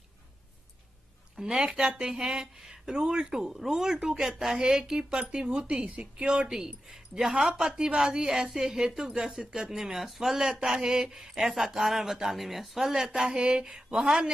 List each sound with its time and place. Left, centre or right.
1.4 s a woman's voice: right
3.3 s a woman's voice: centre